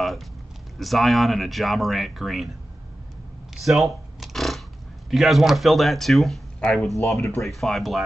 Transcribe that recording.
Zion and a Ja Morant green. So, if you guys want to fill that too, I would love to break 5 blasts.